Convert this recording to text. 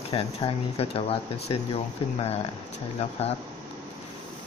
แขนข้างนี้ก็จะวาดเป็นเส้นโยงขึ้นมาใช่แล้วครับ